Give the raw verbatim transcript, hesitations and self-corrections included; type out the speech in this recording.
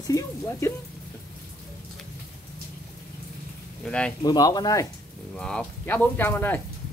Xíu quá chín. Vô đây. mười một anh ơi. mười một. Giá bốn trăm anh ơi.